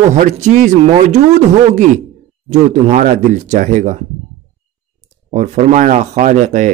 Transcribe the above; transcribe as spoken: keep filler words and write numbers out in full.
हर चीज़ मौजूद होगी जो तुम्हारा दिल चाहेगा। और फरमाया, खालिक़।